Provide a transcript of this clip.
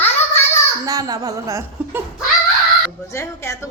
না না, ভালো না। যাই হোক, এত।